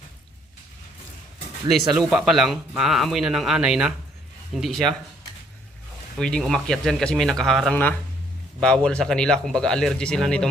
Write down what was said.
At least sa lupa pa lang, maaamoy na ng anay na hindi siya pwedeng umakyat dyan kasi may nakaharang na bawal sa kanila. Kumbaga allergy sila nito.